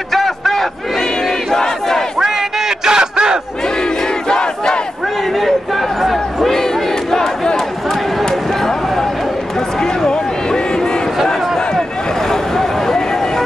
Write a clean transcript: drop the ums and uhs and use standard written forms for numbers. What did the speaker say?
Justice! We need justice! We need justice! We need justice! We need justice! We need justice!